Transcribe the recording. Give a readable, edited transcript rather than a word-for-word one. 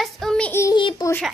Tapos umiihi po siya.